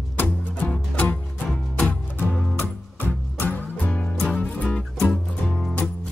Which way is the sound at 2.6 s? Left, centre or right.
Left.